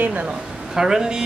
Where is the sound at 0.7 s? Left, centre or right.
Centre.